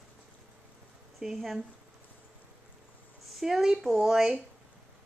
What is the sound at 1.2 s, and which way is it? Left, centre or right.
Speech, centre.